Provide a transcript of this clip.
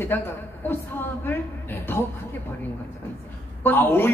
게다가 꽃 사업을 네. 더 크게 벌인 거죠, 이제. 아,